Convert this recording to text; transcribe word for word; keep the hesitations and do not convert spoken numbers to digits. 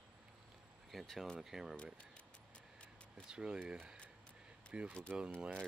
I can't tell on the camera, but it's really a beautiful golden ladder.